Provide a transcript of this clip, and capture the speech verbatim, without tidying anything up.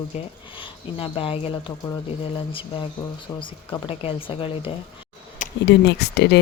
ಇನ್ನು ಬ್ಯಾಗೆಲ್ಲ ತೊಗೊಳೋದಿದೆ, lunch bag. So ಸಿಕ್ಕಾಪಟ್ಟೆ ಕೆಲಸಗಳಿದೆ. ಇದು ನೆಕ್ಸ್ಟ್ ಡೇ.